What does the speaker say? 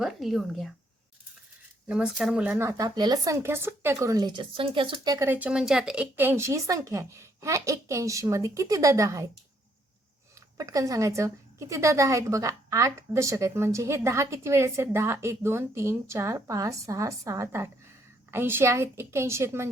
लिहून घ्या. नमस्कार मुलांना, आता आपल्याला संख्या सुट्ट्या करून लिहायच्या. संख्या सुट्ट्या करायच्या म्हणजे आता 81 ही संख्या आहे. ह्या 81मध्ये किती दहा आहेत? पटकन सांगायचं, किती दहा आहेत बघा. 8 दशक आहेत, म्हणजे हे 10 किती वेळेस आहेत? 10, 1, 2, 3, 4, 5, 6, 7, 8. 80 आहेत, 81 आहेत. म्हणजे.